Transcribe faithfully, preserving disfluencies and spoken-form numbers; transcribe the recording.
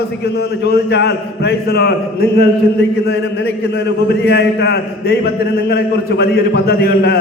താമസിക്കുന്നു എന്ന് ചോദിച്ചാൽ, price the Lord, നിങ്ങൾ ചിന്തിക്കുന്നതിനും നനയ്ക്കുന്നതിനും ഉപരിയായിട്ട് ദൈവത്തിന് നിങ്ങളെക്കുറിച്ച് വലിയൊരു പദ്ധതിയുണ്ട്.